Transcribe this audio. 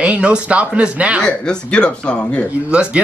Ain't no stopping us now. Yeah, this is a get up song here. Let's get